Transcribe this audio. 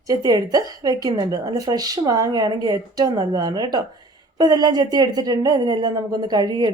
ചെത്തിയെടുത്ത് വെക്കുന്നുണ്ട്. നല്ല ഫ്രഷ് മാങ്ങയാണെങ്കിൽ ഏറ്റവും നല്ലതാണ് കേട്ടോ. അപ്പോൾ ഇതെല്ലാം ചെത്തി എടുത്തിട്ടുണ്ട്. ഇതിനെല്ലാം നമുക്കൊന്ന് കഴുകി.